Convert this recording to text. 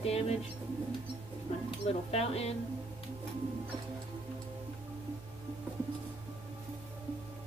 Damage. My little fountain.